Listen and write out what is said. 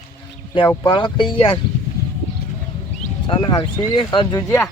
લે, ઉપાડો કઈ યાર. ચાલ આવશે. હા, જોજે.